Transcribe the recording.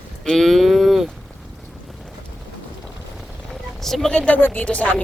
So maganda nga dito sa amin.